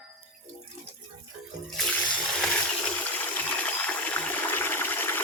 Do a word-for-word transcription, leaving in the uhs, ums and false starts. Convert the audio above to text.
(no speech)